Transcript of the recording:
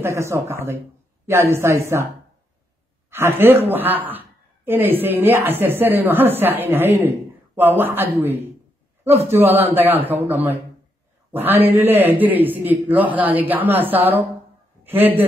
Ka soo kacday yaad ishaysaa. Xaqiiq waxaa ah inaysa inii casarsanayn oo hal saacin haynayn, waa wax cad weeye. Laftigoodaan dagaalka u dhammay. Waxaana ina leeyahay diray isdhiib, looxdaadi gacmaha saaro reer.